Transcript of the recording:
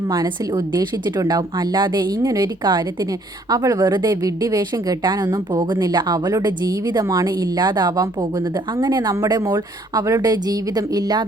മനസ്സിൽ ഉദ്ദേശിച്ചിട്ടുണ്ടാവും. അല്ലാതെ ഇങ്ങനൊരു കാര്യത്തിന് അവൾ വെറുതെ വിഡ്ഢിവേഷം കെട്ടാനൊന്നും പോകുന്നില്ല. അവളുടെ ജീവിതമാണ് ഇല്ലാതാവാൻ പോകുന്നത്. അങ്ങനെ നമ്മുടെ മോൾ അവളുടെ ജീവിതം.